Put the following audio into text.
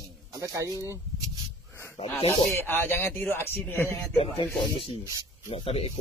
Ambil kayu ni. Tak ada cengkok. Tapi jangan tiru aksi ni, jangan tiru. Tak ada cengkok besi. Nak tarik ekor.